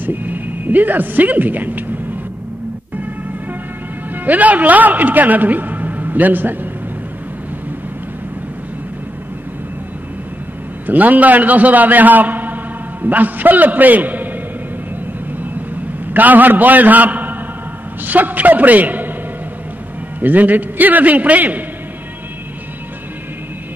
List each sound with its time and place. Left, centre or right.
0.0 s a woman's voice: right
4.1 s a man's voice: right
10.9 s a man's voice: right
16.1 s a man's voice: right
20.2 s a man's voice: right